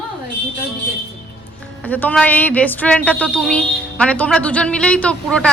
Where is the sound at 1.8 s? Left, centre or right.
Centre.